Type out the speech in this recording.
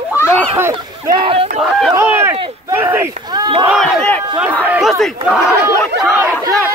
Pussy! Pussy! Pussy!